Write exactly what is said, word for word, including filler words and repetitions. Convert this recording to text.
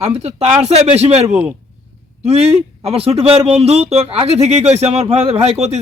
আমি তো তার চেয়ে বেশি মারবো। তুই আমার ছোট ভাইয়ের বন্ধু, তো আগে থেকেই কইছি আমার ভাই- ভাই কতি।